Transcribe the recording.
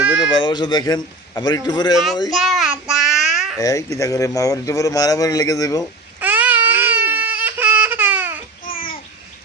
ভালোবাসা দেখেন, আবার একটু পরে এই কিতা করে আবার একটু পরে মারামারি লেগে যাবো।